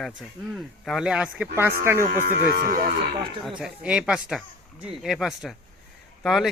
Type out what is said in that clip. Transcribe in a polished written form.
আচ্ছা, তাহলে আজকে পাঁচটা নিয়ে উপস্থিত হয়েছে। জি, আজকে পাঁচটা। আচ্ছা, এই পাঁচটা। জি। এই পাঁচটা তাহলে।